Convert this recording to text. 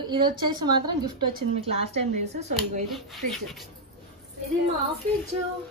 ఇది వచ్చేసి మాత్రం గిఫ్ట్ వచ్చింది, మీకు లాస్ట్ టైం తెలుసు. సో ఇగో ఇది ఫ్రిడ్జ్, ఇది మా ఫ్రిడ్జ్.